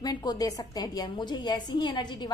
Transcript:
को दे सकते हैं डियर। मुझे ऐसी ही एनर्जी।